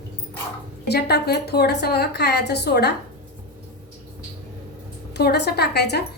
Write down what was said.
याच्यात टाकूया थोडासा बघा खायचा सोडा, थोडासा टाकायचा.